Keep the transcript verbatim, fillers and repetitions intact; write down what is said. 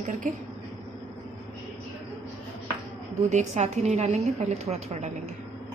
करके दूध एक साथ ही नहीं डालेंगे, पहले थोड़ा थोड़ा डालेंगे।